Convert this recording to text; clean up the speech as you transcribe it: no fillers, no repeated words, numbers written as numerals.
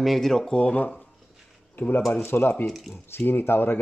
මේ විදිහට ඔක්කොම කිඹුලා බනිස් වල අපි සීනි තවර.